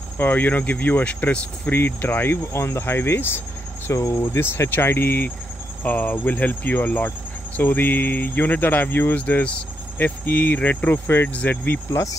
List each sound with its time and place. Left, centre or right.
0.2 s speech: left
3.9 s speech: left
4.4 s speech: left